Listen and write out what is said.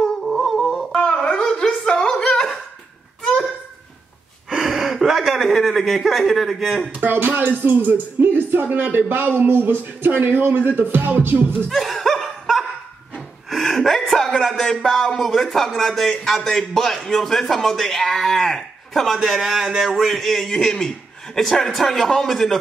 Oh, it was just so good. I gotta hit it again. Can I hit it again? Girl, Molly Susan, niggas talking out their bowel movers, turning homies into flower choosers. They talking out their bowel movers. They talking out they butt. You know what I'm saying? They talking about they ass. Talking about that ass and that rear end. You hear me? They trying to turn your homies into